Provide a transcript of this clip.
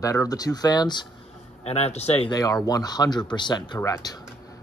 Better of the two fans, and I have to say they are 100% correct.